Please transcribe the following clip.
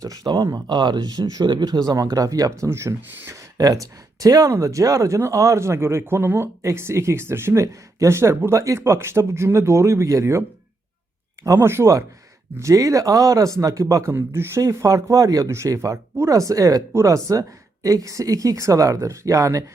Tamam mı? A aracı için şöyle bir hız zaman grafiği yaptığını düşünün. Evet. T anında C aracının A aracına göre konumu eksi 2x'tir. Şimdi gençler, burada ilk bakışta bu cümle doğru gibi geliyor. Ama şu var. C ile A arasındaki bakın düşey fark var ya, düşey fark. Burası, evet, burası eksi 2x kadardır. Yani